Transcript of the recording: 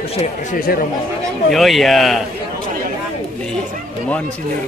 Resik Romo. Oh iya. Nih, Monsinyur.